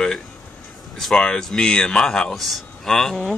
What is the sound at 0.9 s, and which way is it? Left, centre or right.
Speech, centre.